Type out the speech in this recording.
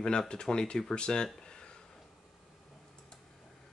Even up to 22%.